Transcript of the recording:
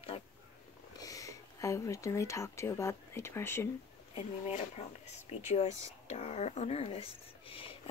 I originally talked to about my depression, and we made a promise. We drew a star on our wrists.